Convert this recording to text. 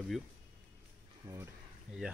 View. और यह।